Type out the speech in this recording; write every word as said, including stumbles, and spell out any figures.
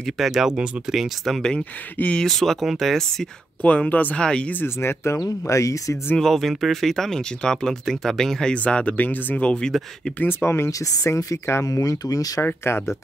Pegar alguns nutrientes também, e isso acontece quando as raízes, né, estão aí se desenvolvendo perfeitamente. Então a planta tem que estar bem enraizada, bem desenvolvida e principalmente sem ficar muito encharcada.